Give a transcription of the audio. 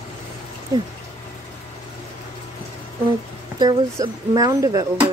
Yeah. Well, there was a mound of it over